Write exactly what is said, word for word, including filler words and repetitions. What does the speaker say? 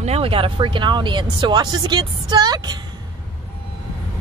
Now we got a freaking audience to watch us get stuck.